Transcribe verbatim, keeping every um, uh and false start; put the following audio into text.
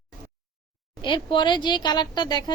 এরপরে যে কালারটা দেখা।